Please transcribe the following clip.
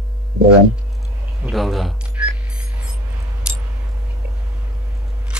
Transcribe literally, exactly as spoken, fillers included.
Udah kan? Udah, udah.